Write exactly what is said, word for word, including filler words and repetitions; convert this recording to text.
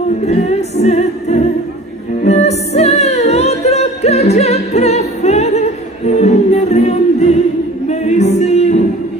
Que c'était, et c'est l'autre que je préfère, il n'est rien dit, mais ici.